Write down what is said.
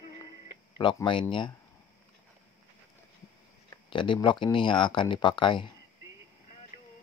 Blok mainnya. Jadi blok ini yang akan dipakai.